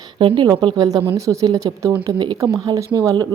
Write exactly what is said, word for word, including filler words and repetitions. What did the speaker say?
రండి లోపలికి వెళ్దామని సుశీల చెప్తూ ఉంటుంది. ఇక మహాలక్ష్మి వాళ్ళు.